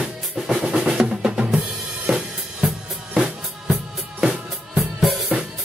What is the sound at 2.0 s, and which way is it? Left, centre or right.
Drum kit, centre.